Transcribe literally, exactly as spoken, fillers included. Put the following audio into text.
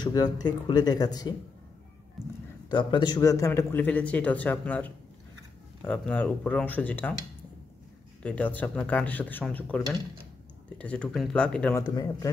সুবিধার্থে খুলে দেখাচ্ছি। তো আপনাদের সুবিধার্থে আমি এটা খুলে ফেলেছি। এটা হচ্ছে আপনার আপনার উপরের অংশ যেটা, তো এটা হচ্ছে আপনার কারেন্টের সাথে সংযোগ করবেন। তো এটা হচ্ছে two pin plug, এটার মাধ্যমে আপনার।